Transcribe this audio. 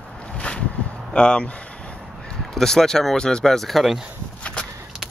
But the sledgehammer wasn't as bad as the cutting.